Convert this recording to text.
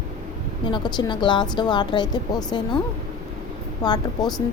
నేను ఒక చిన్న గ్లాసుడు వాటర్ అయితే పోసాను. వాటర్ పోసిన.